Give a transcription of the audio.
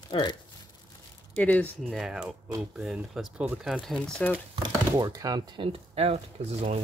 Alright, it is now opened. Let's pull the contents out, or content out, because there's only